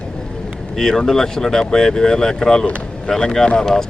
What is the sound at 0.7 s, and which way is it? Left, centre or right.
Speech, centre.